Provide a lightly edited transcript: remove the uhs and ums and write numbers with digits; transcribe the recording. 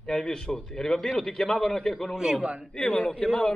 Hai vissuti. Eri bambino, ti chiamavano anche con un nome. Ivan. Ivan lo chiamavano.